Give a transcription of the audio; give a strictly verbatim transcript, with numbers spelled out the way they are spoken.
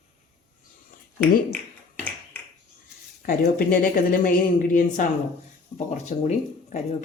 ഇനി കരുവേപ്പിന്റെ ഇലയൊക്കെ ഇതിൽ മെയിൻ ഇൻഗ്രീഡിയൻസ് ആണല്ലോ. അപ്പോൾ കുറച്ചും കൂടി കരുവേപ്പില.